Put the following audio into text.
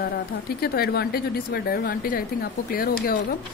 रहा था, ठीक है। तो एडवांटेज और disadvantage I think आपको क्लियर हो गया होगा।